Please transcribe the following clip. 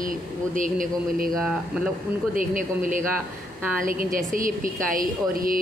वो देखने को मिलेगा, मतलब उनको देखने को मिलेगा। हाँ, लेकिन जैसे ये पिक आई और ये।